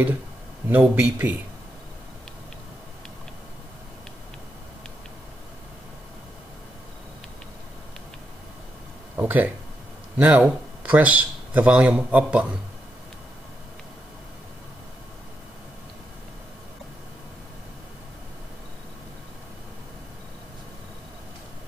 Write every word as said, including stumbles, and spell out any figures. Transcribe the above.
No B P. Okay, now press the volume up button.